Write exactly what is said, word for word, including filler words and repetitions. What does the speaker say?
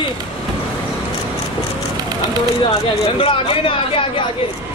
हम थोड़ा इधर आगे आगे। थोड़ा आगे ना, आगे आगे आगे।